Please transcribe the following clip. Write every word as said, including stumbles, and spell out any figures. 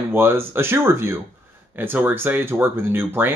Was a shoe review. And so we're excited to work with a new brand.